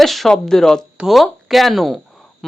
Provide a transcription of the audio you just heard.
শব্দের অর্থ কেন।